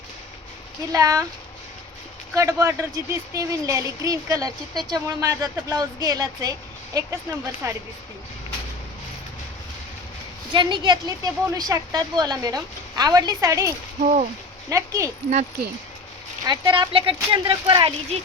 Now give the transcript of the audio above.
हिला कट बॉर्डरची दिसते विणलेली ग्रीन कलरची, त्याच्यामुळे माझा तर ब्लाऊज गेलाच आहे. एकच नंबर साडी दिसते. ज्यांनी घेतली ते बोलू शकतात. बोला मॅडम, आवडली साडी? हो. नक्की? नक्की. आणि तर आपल्याकडे चंद्रकोर आली जी.